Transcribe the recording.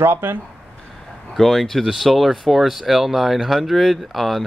Drop in. Going to the Solarforce L900 on